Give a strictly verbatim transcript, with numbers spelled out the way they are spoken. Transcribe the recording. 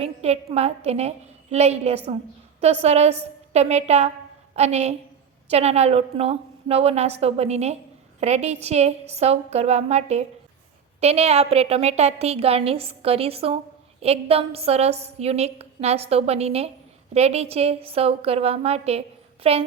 પ્લેટમાં તેને લઈ લેશું. તો સરસ ટમેટાં અને ચણાના લોટનો નવો નાસ્તો બનીને રેડી છે સર્વ કરવા માટે. તેને આપણે ટમેટાથી ગાર્નિશ કરીશું. એકદમ સરસ યુનિક નાસ્તો બનીને રેડી છે સર્વ કરવા માટે. ફ્રેન્ડ્સ.